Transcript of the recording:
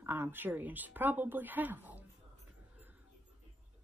I'm sure you just probably have them.